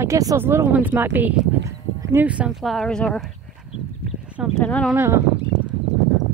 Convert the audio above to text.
I guess those little ones might be new sunflowers or something. I don't know.